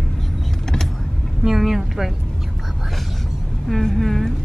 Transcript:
Миу-миу твой. Угу.